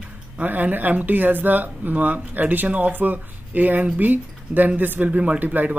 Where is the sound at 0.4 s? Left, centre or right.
Right.